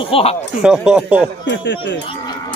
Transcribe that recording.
โอ้โห